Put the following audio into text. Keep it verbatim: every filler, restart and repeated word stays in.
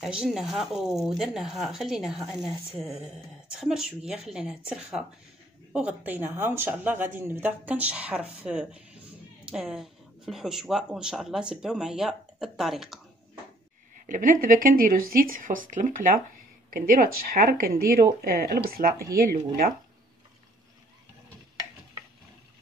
عجناها ودرناها، خليناها انها تخمر شوية، خليناها ترخى وغطيناها. وان شاء الله غادي نبدا كنشحر في في الحشوه، وان شاء الله تبعوا معايا الطريقة. البنات دابا كنديروا الزيت في وسط المقله، كنديروها تشحر، كنديروا البصله هي الأولى.